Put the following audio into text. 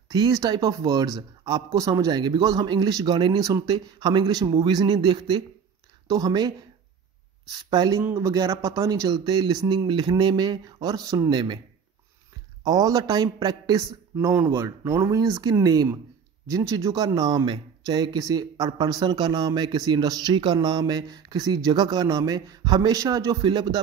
These type of words आपको समझ आएंगे, because हम इंग्लिश गाने नहीं सुनते, हम इंग्लिश मूवीज़ नहीं देखते, तो हमें स्पेलिंग वगैरह पता नहीं चलते लिसनिंग, लिखने में और सुनने में। All the time practice noun word. Noun means की नेम, जिन चीज़ों का नाम है, चाहे किसी पर्सन का नाम है, किसी इंडस्ट्री का नाम है, किसी जगह का नाम है, हमेशा जो fill up the